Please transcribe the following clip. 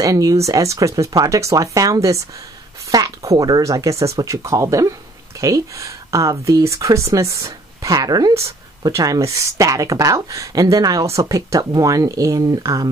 And use as Christmas projects. So I found this fat quarters, I guess that's what you call them, okay, of these Christmas patterns, which I'm ecstatic about. And then I also picked up one in